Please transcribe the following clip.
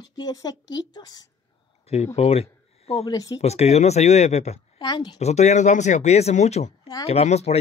Pies sequitos. Sí, pobre. Pobrecito. Pues que Dios nos ayude, Pepa. Ande. Nosotros ya nos vamos y cuídese mucho. Que vamos por allá.